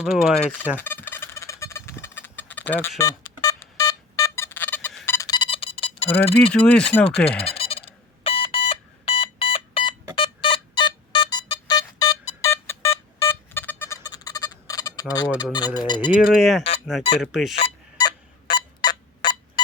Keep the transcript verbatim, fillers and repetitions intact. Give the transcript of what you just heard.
Пробивається. Так що робіть висновки. На воду не реагує, на кирпич.